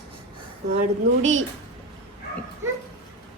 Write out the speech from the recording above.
നടന്നൂടി.